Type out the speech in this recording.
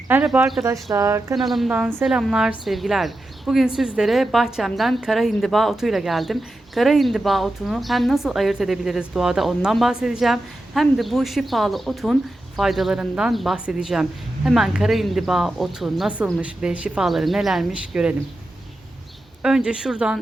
Merhaba arkadaşlar, kanalımdan selamlar, sevgiler. Bugün sizlere bahçemden kara hindiba otuyla geldim. Kara hindiba otunu hem nasıl ayırt edebiliriz doğada ondan bahsedeceğim. Hem de bu şifalı otun faydalarından bahsedeceğim. Hemen kara hindiba otu nasılmış ve şifaları nelermiş görelim. Önce şuradan